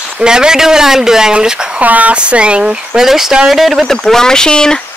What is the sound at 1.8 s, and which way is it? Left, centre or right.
Speech, right.